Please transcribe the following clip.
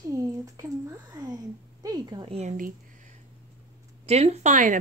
Jeez, come on. There you go, Andy. Didn't find a